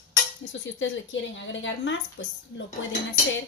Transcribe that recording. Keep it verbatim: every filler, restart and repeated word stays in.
Eso si ustedes le quieren agregar más, pues lo pueden hacer.